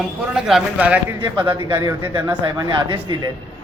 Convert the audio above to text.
संपूर्ण ग्रामीण भागातील जे पदाधिकारी होते त्यांना साहेबांनी आदेश दिले.